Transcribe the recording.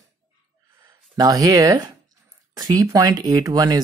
Now here 3.81 is